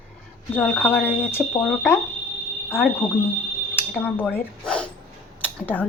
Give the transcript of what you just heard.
জল খাবার হয়ে গেছে পরোটা আর ঘুগনি, এটা আমার বরের। এটা হলো।